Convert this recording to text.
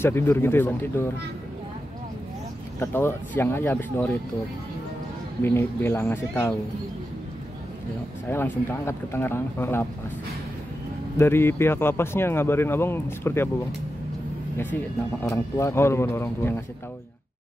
Bisa tidur gitu ya, Bang? Tidur. Kita tahu siang aja habis dori itu. Bini bilang ngasih tahu. Ya, saya langsung berangkat ke Tangerang, ke lapas. Dari pihak lapasnya ngabarin abang seperti apa, Bang? Ya sih, nama orang tua. Oh, orang tua yang ngasih tahu ya.